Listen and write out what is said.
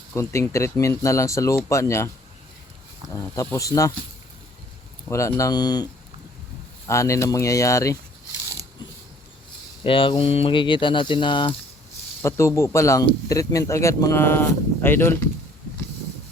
Kunting treatment na lang sa lupa niya, tapos na. Wala nang ani na mangyayari. Kaya kung makikita natin na patubo pa lang, treatment agad mga idol.